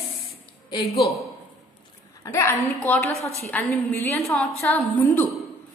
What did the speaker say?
ఎగో అంటే అన్ని కోట్ల సంవత్సరాలు, అన్ని మిలియన్ సంవత్సరాల ముందు.